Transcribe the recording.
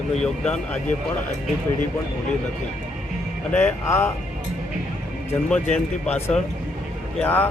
એમનું યોગદાન આજે પણ આજની પેઢી પણ ભૂલી નથી. અને આ જન્મ જયંતિ પાછળ કે આ